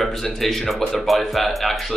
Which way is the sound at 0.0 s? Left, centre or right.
Centre.